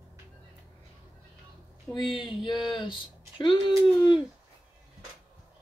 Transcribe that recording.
Oui, yes.